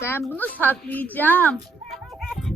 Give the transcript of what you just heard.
Ben bunu saklayacağım.